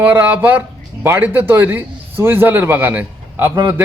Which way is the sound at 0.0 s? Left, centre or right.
Right.